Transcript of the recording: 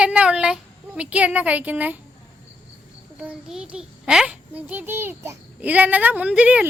എന്നാ ഉള്ളേ? മിക്കി എന്നാ കഴിക്കുന്നേ? ഏ, ഇതെന്നതാ? മുന്തിരിയല്ലേ?